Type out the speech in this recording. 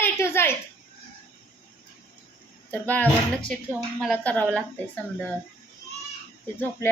ठेव जाळीत. तर बाळावर लक्ष ठेवून मला करावं लागतंय समजा. ते झोपल्या.